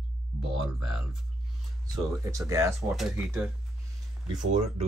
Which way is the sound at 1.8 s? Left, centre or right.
Centre.